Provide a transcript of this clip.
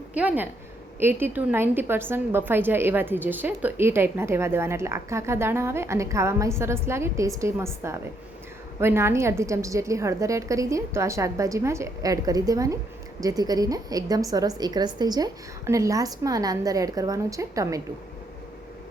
કહેવાય ને 80 to 90% બફાઈ જાય એવા થઈ જશે, તો એ ટાઈપના રહેવા દેવાના, એટલે આખા આખા દાણા આવે અને ખાવામાં સરસ લાગે, ટેસ્ટ એ મસ્ત આવે. હવે નાની અડધી ચમચી જેટલી હળદર એડ કરી દઈએ, તો આ શાકભાજીમાં જ એડ કરી દેવાની, જેથી કરીને એકદમ સરસ એકરસ થઈ જાય. અને લાસ્ટમાં આના અંદર એડ કરવાનું છે ટમેટું.